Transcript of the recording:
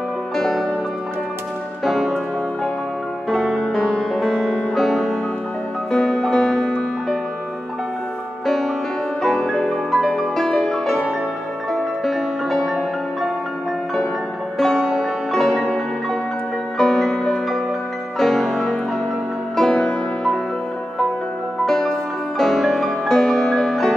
(no speech)